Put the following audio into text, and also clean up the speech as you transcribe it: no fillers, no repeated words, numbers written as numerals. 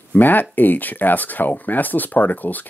Matt H. asks how massless particles